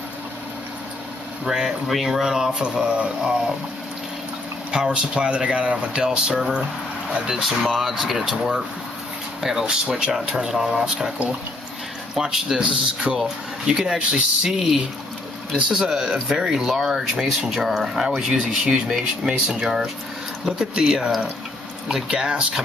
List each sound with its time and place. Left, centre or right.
1.4 s speech: centre
2.6 s speech: centre
4.6 s speech: right
7.2 s speech: centre
9.7 s speech: centre
12.2 s speech: centre
12.6 s speech: right
15.7 s speech: centre
22.2 s speech: right